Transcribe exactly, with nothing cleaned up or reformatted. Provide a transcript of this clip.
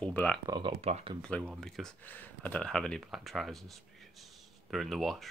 All black, but I've got black and blue on because I don't have any black trousers because they're in the wash.